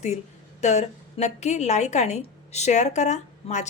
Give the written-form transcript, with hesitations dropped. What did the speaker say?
तर नक्की लाईक आणि शेअर करा. माझ्या.